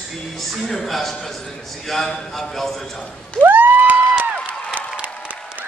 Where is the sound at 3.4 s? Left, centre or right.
Right.